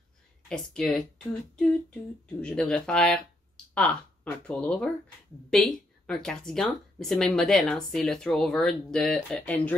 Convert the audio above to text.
Est-ce que tout, tout, tout, tout, je devrais faire A, un pullover, B, un cardigan, mais c'est le même modèle, hein, c'est le throwover de Andre.